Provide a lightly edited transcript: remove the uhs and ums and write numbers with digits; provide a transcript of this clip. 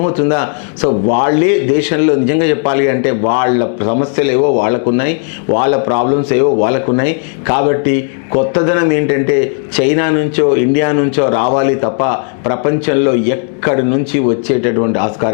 అర్థమవుతుందా? సో వాళ్ళే దేశంలో నిజంగా చెప్పాలి అంటే వాళ్ళ సమస్యలు ఏవో వాళ్ళకున్నాయి, వాళ్ళ ప్రాబ్లమ్స్ ఏవో వాళ్ళకున్నాయి. కాబట్టి కొత్తదనం ఏంటంటే చైనా నుంచో ఇండియా నుంచో రావాలి తప్ప ప్రపంచంలో ఎక్కడి నుంచి వచ్చేటటువంటి ఆస్కారం.